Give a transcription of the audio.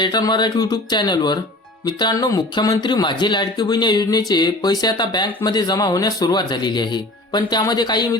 Letter Marathi YouTube चॅनलवर. मित्रांनो, मुख्यमंत्री माझी लाडकी बहीण या योजनेचे पैसे आता बँकमध्ये जमा होण्यास सुरुवात झालेली आहे. पण त्यामध्ये काही